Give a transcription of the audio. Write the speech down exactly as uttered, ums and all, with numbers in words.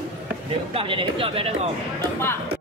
Dia belah jadi hijau biar tengok. Nampak?